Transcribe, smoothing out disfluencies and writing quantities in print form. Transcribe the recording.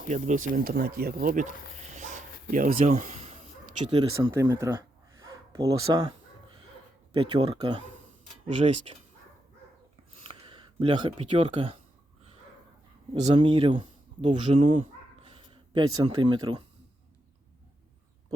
Я дивився в інтернеті, як робить. Я взяв 4 см полоса, п'ятерка, жесть. Бляха п'ятерка. Заміряв довжину 5 см.